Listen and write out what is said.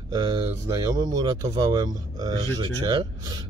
Znajomym uratowałem życie.